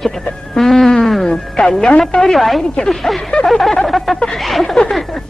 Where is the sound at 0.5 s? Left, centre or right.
Centre.